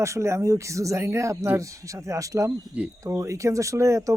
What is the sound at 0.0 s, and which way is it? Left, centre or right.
Speech, right.